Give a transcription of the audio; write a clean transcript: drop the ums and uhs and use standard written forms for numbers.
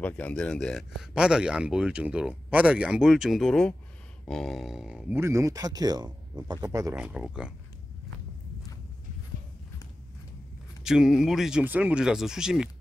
밖에 안 되는데 바닥이 안 보일 정도로, 물이 너무 탁해요. 바깥 바다로 한번 가볼까. 지금 물이 지금 썰물이라서 수심이